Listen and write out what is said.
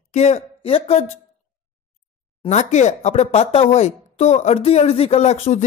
કે એક જ નાકે આપણે પાતા હોય તો અડધી અડધી કલાક સુધી.